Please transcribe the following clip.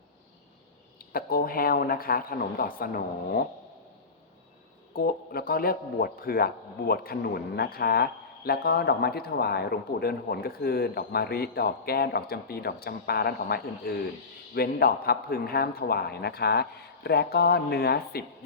ตะโกแฮวนะคะขนมดอกสโหน แล้วก็เรียกบวชเผือกบวชขนุนนะคะ แล้วก็ดอกไม้ที่ถวายหลวงปู่เดินหนก็คือ ดอกมะริ ดอกแก้ว ดอกจำปี ดอกจำปาและดอกไม้อื่นๆ เว้นดอกพับพึงห้ามถวายนะคะ และก็เนื้อ10